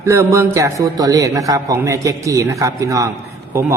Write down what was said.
เริ่มเบิ่งจากสูตรตัวเลขนะครับของแม่แจ็คกี้นะครับพี่น้องผม